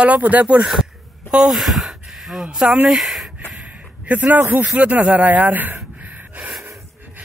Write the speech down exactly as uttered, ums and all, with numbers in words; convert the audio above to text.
Of Udaipur. ओ सामने इतना खूबसूरत नज़ारा यार।